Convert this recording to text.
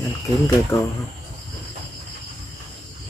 Anh kiếm cây con không?